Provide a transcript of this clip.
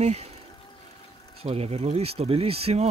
So di averlo visto benissimo.